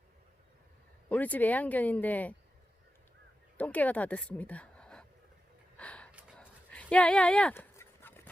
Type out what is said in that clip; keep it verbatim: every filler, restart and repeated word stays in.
우리 집 애완견인데 똥개가 다 됐습니다. 야, 야, 야!